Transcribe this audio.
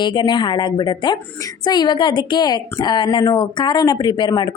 ಬೇಗನೆ ಹಾಳಾಗಿಬಿಡುತ್ತೆ. ಸೊ ಇವಾಗ ಅದಕ್ಕೆ ನಾನು ಖಾರನ ಪ್ರಿಪೇರ್ ಮಾಡ್ಕೊ.